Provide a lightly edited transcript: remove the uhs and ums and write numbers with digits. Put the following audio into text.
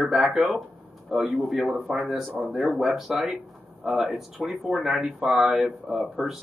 Bearbaco. You will be able to find this on their website. It's $24.95 per